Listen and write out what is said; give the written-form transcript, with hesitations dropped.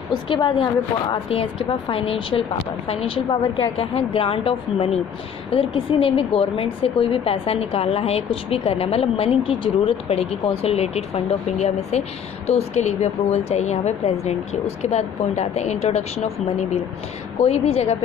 उसके बाद यहाँ पे आती है इसके बाद financial power. Financial power क्या क्या है? Grant of money. अगर किसी ने भी गवर्नमेंट से कोई भी पैसा निकालना है या कुछ भी करना है, मतलब मनी की ज़रूरत पड़ेगी consolidated fund of India में से, तो उसके लिए भी अप्रूवल चाहिए यहाँ पे प्रेसिडेंट की। उसके बाद पॉइंट आता है introduction of money bill. कोई भी जगह पे।